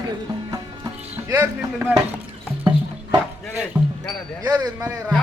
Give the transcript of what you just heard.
ஏறு நில்லு மாதிரி. ஏறு இது மாதிரி.